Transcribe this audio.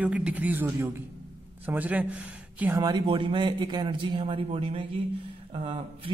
होगी, डिक्रीज हो रही होगी। समझ रहे हैं कि हमारी बॉडी में एक एनर्जी है हमारी बॉडी में कि फ्री।